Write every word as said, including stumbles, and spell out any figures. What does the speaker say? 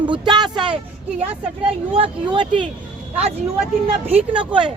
मुद्दा असा आहे की या सगळ्या युवक युवती, आज युवतींना भीक नकोय.